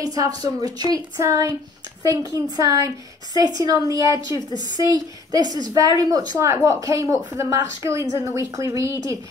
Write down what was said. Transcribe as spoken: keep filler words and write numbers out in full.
Have some retreat time, thinking time, sitting on the edge of the sea. This is very much like what came up for the masculines in the weekly reading.